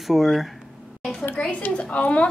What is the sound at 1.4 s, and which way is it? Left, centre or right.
Speech, left.